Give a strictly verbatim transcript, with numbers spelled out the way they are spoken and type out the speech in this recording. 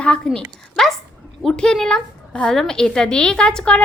ঢাকনি, ব্যাস উঠিয়ে নিলাম। ভাবলাম এটা দিয়েই কাজ করা।